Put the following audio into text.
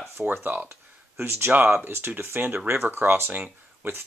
Forethought, whose job is to defend a river crossing with